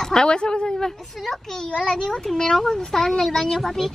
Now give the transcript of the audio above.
Aguas, aguas, ahí va. Eso es lo que yo le digo primero cuando estaba en el baño, papi.